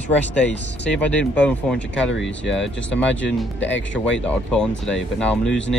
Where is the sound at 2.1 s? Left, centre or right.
Left.